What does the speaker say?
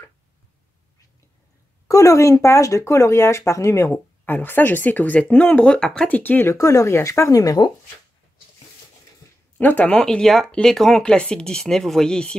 Colorier une page de coloriage par numéro. Alors ça, je sais que vous êtes nombreux à pratiquer le coloriage par numéro. Notamment, il y a les grands classiques Disney. Vous voyez ici